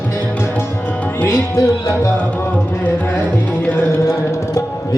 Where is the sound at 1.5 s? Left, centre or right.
Left.